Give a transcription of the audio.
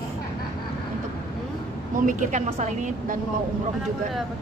Untuk memikirkan masalah ini dan mau umroh juga.